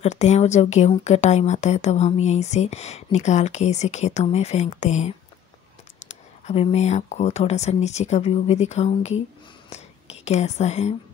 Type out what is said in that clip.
करते हैं और जब गेहूं का टाइम आता है तब हम यहीं से निकाल के इसे खेतों में फेंकते हैं। अभी मैं आपको थोड़ा सा नीचे का व्यू भी दिखाऊंगी कि कैसा है।